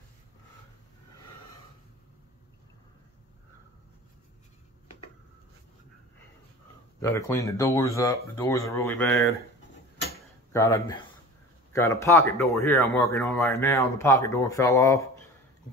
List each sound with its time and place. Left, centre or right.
7.0 s speech: centre
10.5 s speech: centre